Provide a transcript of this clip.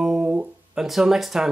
Until next time,